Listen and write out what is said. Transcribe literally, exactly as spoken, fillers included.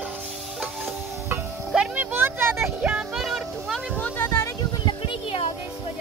गर्मी बहुत ज्यादा है यहाँ पर और धुआं भी बहुत ज्यादा आ रहा है क्योंकि लकड़ी की आग है इस वजह।